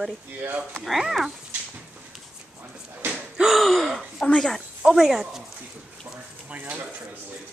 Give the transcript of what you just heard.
Yeah. Oh my god. Oh my god. Oh my god.